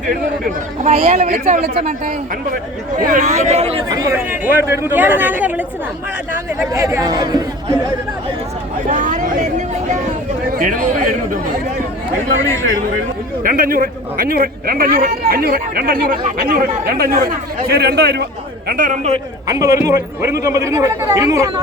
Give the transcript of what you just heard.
700 കൂടി ഉണ്ടോ? അപ്പൊ അയാളെ വിളിച്ച മറ്റേ 50, 3 750, 50, 3750. 700, 750. നിങ്ങളെ വിളിയില്ല. 700, 700, 2500, 500, 2500, 500, 2500, 500, 2500. ശരി, 2000 രൂപ, 2050, 50, 100, 150, 200, 200.